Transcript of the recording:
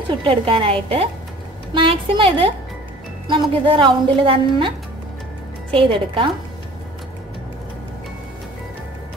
ചുട്ടെടുക്കാനായിട്ട്. Maximum ഇത് നമുക്കിത് റൗണ്ടിൽ തന്നെ ചെയ്തെടുക്കാം.